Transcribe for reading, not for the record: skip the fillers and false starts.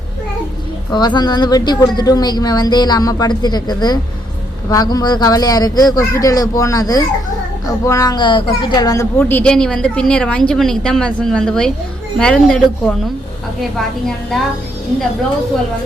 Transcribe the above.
இப்போ வசந்த் வந்து வெட்டி கொடுத்துட்டு உண்மைக்குமே வந்து இல்லாமல் படுத்துட்டு இருக்குது. பார்க்கும்போது கவலையாக இருக்குது. ஹாஸ்பிட்டலுக்கு போனது போனால் அங்கே ஹாஸ்பிட்டல் வந்து பூட்டிகிட்டே நீ வந்து பின்னேரம் 5 மணிக்கு தான் வசந்த் வந்து போய் மருந்து எடுக்கணும். ஓகே, பார்த்தீங்கன்னா இந்த ப்ளவுஸ் வந்து.